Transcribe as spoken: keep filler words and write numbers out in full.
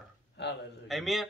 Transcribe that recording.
Hallelujah. Amen.